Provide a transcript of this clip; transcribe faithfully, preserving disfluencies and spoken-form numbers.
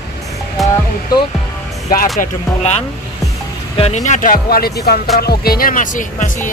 Uh, utuh, nggak ada dempulan. Dan ini ada quality control oke-nya masih masih.